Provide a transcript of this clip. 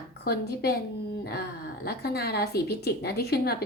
คนที่เป็น ลัคนาราศีพิจิกนะที่ขึ้นมาเป็น